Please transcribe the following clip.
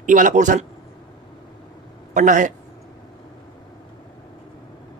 ये वाला पोर्शन पढ़ना है।